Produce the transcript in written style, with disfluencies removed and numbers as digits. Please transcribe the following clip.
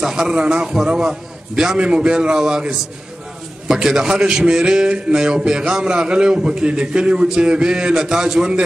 سحر رڼا خوره وه، بیا مې موبایل راواخیست، پکې د هغې شمېرې نه یو پیغام راغلی و، پکې لیکلي و چې بې له تا ژوند.